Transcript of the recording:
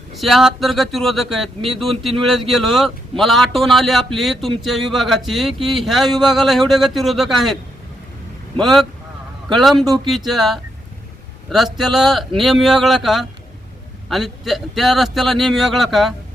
76 गतिरोधक आहेत. मी 2-3 वेळेस गेलो, मला आठवण आली आपली तुमच्या विभागाची की ह्या विभागाला एवढे गतिरोधक आहेत. मग कळंब ढोकीच्या रस्त्याला नियम वेगळा का आणि त्या रस्त्याला नियम वेगळा का?